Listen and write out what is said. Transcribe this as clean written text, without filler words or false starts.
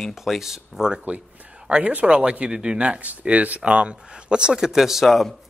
Place vertically. All right, here's what I'd like you to do next is let's look at this.